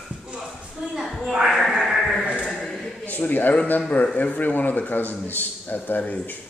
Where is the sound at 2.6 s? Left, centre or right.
Centre.